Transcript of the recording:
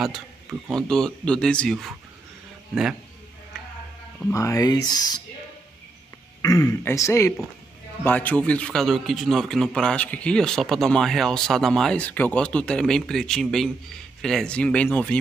Por conta do adesivo, né? Mas é isso aí, pô. Bate o vitrificador aqui de novo aqui no prático aqui, ó, só pra dar uma realçada a mais, porque eu gosto do trem bem pretinho, bem filezinho, bem novinho.